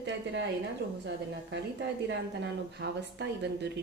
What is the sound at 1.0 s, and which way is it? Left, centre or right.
Speech, right.